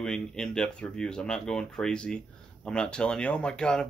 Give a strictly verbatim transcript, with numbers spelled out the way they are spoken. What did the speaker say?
Doing in-depth reviews. I'm not going crazy. I'm not telling you, oh my god, I've